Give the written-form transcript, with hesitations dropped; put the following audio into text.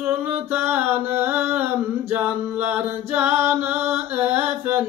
Sultanım, canlar canı efendim.